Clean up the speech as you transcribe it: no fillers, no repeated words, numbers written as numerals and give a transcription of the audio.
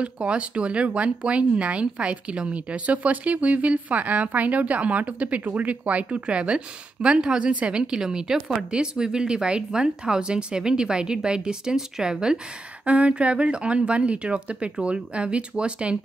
Cost $1.95 kilometer. So firstly we will find out the amount of the petrol required to travel 1007 kilometer. For this we will divide 1007 divided by distance traveled on 1 liter of the petrol, which was 10.